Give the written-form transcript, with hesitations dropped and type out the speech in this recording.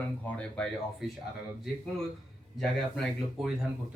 ঘরে বাইরে, অফিস আদালত, যে কোনো জায়গায় আপনারা এগুলো পরিধান করতে।